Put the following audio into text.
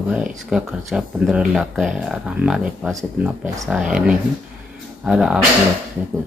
है। इसका खर्चा 15 लाख का है और हमारे पास इतना पैसा है नहीं। और आप लोग से।